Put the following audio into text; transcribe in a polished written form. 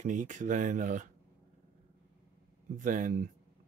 Technique than